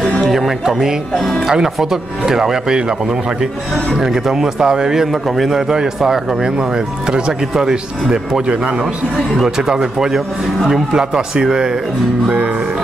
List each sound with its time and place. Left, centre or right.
0.2 s speech: centre; by 9.2 s right
9.4 s speech: centre